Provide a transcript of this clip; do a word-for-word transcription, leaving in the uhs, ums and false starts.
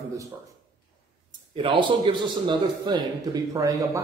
This birth. It also gives us another thing to be praying about.